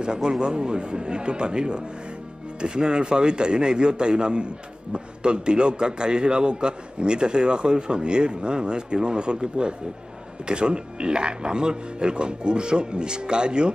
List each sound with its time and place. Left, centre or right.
0.0 s a man's voice: right